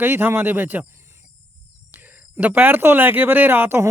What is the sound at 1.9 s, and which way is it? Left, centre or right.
Speech, right.